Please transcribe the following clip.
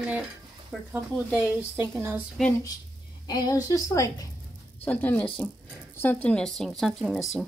It for a couple of days thinking I was finished, and it was just like something missing, something missing, something missing.